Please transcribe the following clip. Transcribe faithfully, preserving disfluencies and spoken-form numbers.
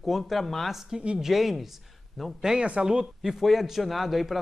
Contra Mask e James. Não tem essa luta e foi adicionado aí para